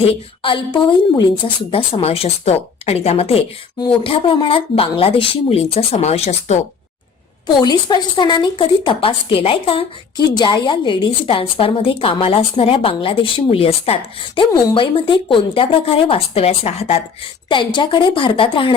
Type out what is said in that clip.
अल्पवयीन मुलींचा सुद्धा समावेश असतो आणि त्यामध्ये मोठ्या प्रमाणात बांगलादेशी मुलींचा समावेश असतो. पोलीस प्रशासनाने कधी तपास केलाय का की ज्या या लेडीज डान्स बारमध्ये कामाला असणाऱ्या बांगलादेशी मुली असतात, ते मुंबईमध्ये कोणत्या प्रकारे वास्तव्यास राहतात? त्यांच्याकडे भारतात राहणाऱ्या